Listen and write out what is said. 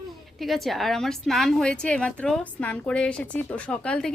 ঠিক আছে। আর আমার স্নান হয়েছে, এইমাত্র স্নান করে এসেছি। তো সকাল থেকে।